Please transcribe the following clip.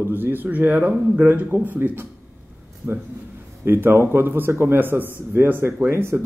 E isso gera um grande conflito, né? Então, quando você começa a ver a sequência.